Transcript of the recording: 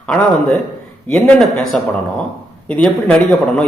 ஆனால் வந்து என்னென்ன பேசப்படணும், இது எப்படி நடிக்கப்படணும்,